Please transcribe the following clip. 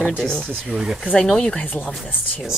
Just really good. Because I know you guys love this too.